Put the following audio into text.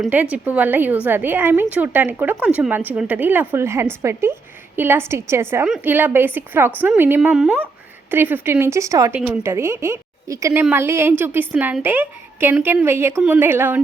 ఉంటే జిప్పు వల్ల యూజ్ అది. I mean చూడటానికి కూడా కొంచెం మంచిగా ఉంటుంది. ఇలా ఫుల్ హ్యాండ్స్ పెట్టి ఇలా స్టిచ్ చేసాం. ఇలా basic frocks minimum 350 నుంచి స్టార్టింగ్ ఉంటుంది. ఇక్కడ నేను మళ్ళీ ఏం చూపిస్తున్నా అంటే కెన్ వెయ్యక ముందు ఎలా.